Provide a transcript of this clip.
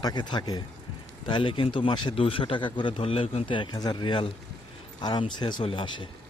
টাকা থাকে, তাহলে কিন্তু মাসে 200 টাকা করে ধরলেও কিন্তু 1000 রিয়াল আরামসে চলে আসে।